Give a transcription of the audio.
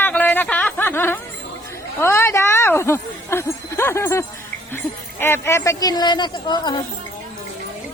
ากเลยนะคะ โอ้ยดาว แอบแอบไปกินเลยนะโอ้